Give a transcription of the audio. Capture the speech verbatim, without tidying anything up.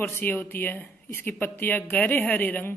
वर्षीय होती है। इसकी पत्तियां गहरे हरे रंग।